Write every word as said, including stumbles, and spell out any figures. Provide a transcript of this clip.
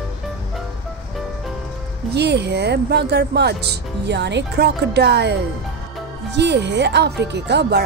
ये है मगरमच्छ यानी क्रोकोडाइल। ये है अफ्रीका का बड़ा।